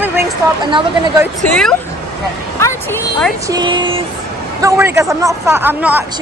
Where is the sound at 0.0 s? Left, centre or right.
Centre.